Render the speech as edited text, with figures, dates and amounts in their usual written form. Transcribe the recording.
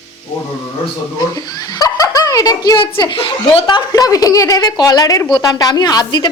এটা কি হচ্ছে? বোতামটা ভেঙে দেবে, কলারের বোতামটা। আমি হাত দিতে।